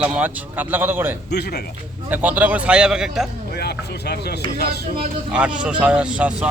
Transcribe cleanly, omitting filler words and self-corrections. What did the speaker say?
মাছ কাতলা কত করে? 200 টাকা। কতটা করে সাইজ হবে এক একটা? ওই 800, 750, 700। 800, 750।